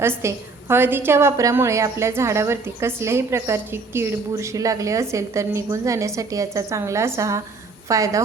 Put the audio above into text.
असते. हळदीच्या वापरामुळे आपल्या झाडावरती कसल्याही प्रकारची कीड, बुरशी लागली असेल तर निघून जाण्यासाठी याचा चांगला असा हा फायदा.